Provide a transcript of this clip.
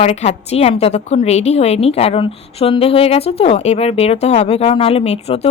পরে খাচ্ছি। আমি ততক্ষণ রেডি হইনি, কারণ সন্ধে হয়ে গেছে তো এবার বেরোতে হবে, কারণ নাহলে মেট্রোতেও।